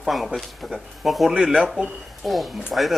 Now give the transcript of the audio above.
ฟั่งออกไป บางคนลิ้นแล้วปุ๊บ โอ้ บ่ไปเด้อ